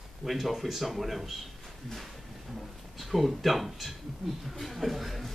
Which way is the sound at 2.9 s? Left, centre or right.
Centre.